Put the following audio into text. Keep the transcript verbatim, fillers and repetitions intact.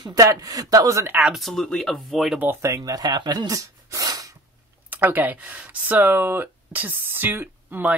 That, that was an absolutely avoidable thing that happened. Okay, so to suit my